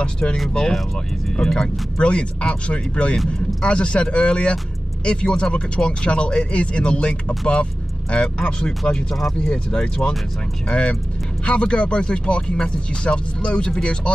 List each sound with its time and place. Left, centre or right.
0.0 s speech: centre
2.0 s speech: left
9.1 s speech: centre